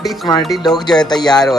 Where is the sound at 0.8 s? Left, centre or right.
Centre.